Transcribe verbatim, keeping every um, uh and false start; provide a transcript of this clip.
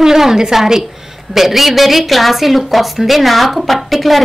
గా ఉంది sari, very very classy look వస్తుంది. నాకు పర్టికులర్.